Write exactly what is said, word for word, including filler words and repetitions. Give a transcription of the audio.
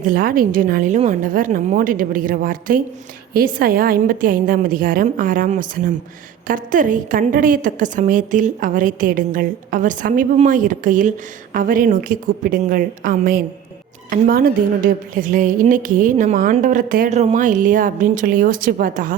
Lord. இன்றைய நாளிலும் ஆண்டவர் நம்மோடு இடைப்படுகிற வார்த்தை ஏசாயா ஐம்பத்தி ஐந்தாம் அதிகாரம் ஆறாம் வசனம். கர்த்தரை கண்டடையத்தக்க சமயத்தில் அவரை தேடுங்கள், அவர் சமீபமாய் இருக்கையில் அவரை நோக்கி கூப்பிடுங்கள். ஆமேன். அன்பான தேவனுடைய பிள்ளைகளே, இன்னைக்கு நம்ம ஆண்டவரை தேடுறோமா இல்லையா அப்படின்னு சொல்லி யோசித்து பார்த்தா.